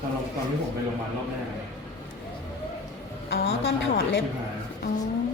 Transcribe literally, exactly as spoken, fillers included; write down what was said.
ตอนตอนที่ผมไปโรงพยาบาลรอบแรกอะ อ๋อ ตอนถอดเล็บ ที่หาย อ๋อ